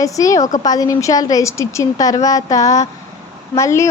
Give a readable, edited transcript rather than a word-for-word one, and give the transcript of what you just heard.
ఒక 10 నిమిషాలు రెస్ట్ ఇచ్చిన తర్వాత మళ్ళీ.